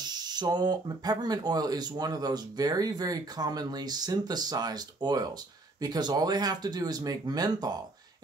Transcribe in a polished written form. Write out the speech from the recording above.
So peppermint oil is one of those very, very commonly synthesized oils because all they have to do is make menthol.